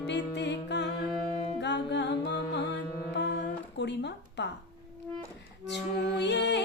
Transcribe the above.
পেতে কান গা গা মা মা পা করিমা পা। ছুঁয়ে।